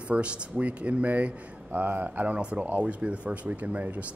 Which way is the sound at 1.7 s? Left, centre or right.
Right.